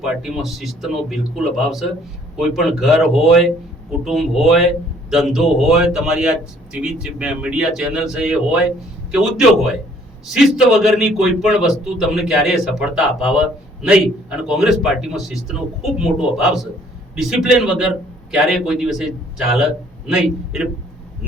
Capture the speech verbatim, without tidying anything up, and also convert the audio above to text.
પાર્ટીમાં શિસ્તનો બિલકુલ અભાવ છે. કોઈ પણ ઘર હોય, કુટુંબ હોય, ધંધો હોય, તમારી આ TV media channel છે એ હોય કે ઉદ્યોગ હોય, શિસ્ત વગરની કોઈ પણ વસ્તુ તમને ક્યારેય સફળતા અપાવે નહીં. અને કોંગ્રેસ પાર્ટીમાં શિસ્તનો ખૂબ મોટો અભાવ છે. ડિસિપ્લિન વગર ક્યારેય કોઈ દિવસે ચાલે નહીં. એટલે.